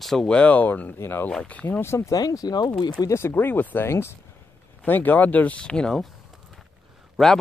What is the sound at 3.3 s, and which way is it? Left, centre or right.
Speech, left.